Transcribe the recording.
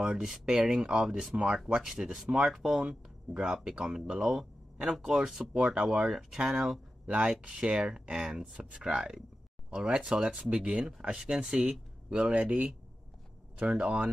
Or this pairing of the smartwatch to the smartphone, drop a comment below. And of course, support our channel, like, share, and subscribe. Alright, so let's begin. As you can see, we already turned on.